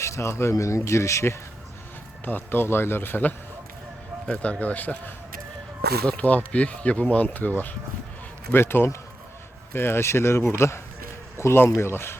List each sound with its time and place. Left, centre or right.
0.0 s speech: left
2.2 s speech: left
4.3 s speech: centre
8.5 s speech: left